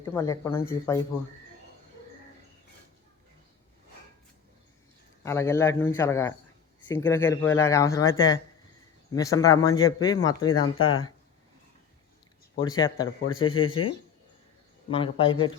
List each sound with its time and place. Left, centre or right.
0.0 s speech: centre
5.2 s speech: centre
10.8 s speech: left
12.5 s speech: centre
14.8 s speech: centre